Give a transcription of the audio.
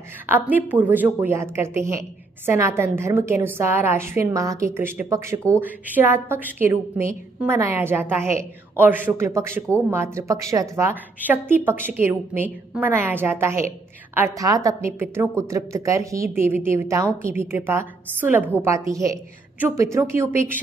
अपने पूर्वजों को याद करते हैं। सनातन धर्म के अनुसार आश्विन माह के कृष्ण पक्ष को श्राद्ध पक्ष के रूप में मनाया जाता है और शुक्ल पक्ष को मातृ पक्ष अथवा शक्ति पक्ष के रूप में मनाया जाता है। अर्थात अपने पितरों को तृप्त कर ही देवी देवताओं की भी कृपा सुलभ हो पाती है। जो पितरों की उपेक्षा